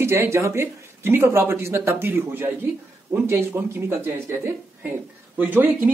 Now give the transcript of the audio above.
Change जहां पे chemical properties में तब्दीली हो जाएगी, उन चेंज को हम केमिकल चेंज कहते हैं। तो जो ये।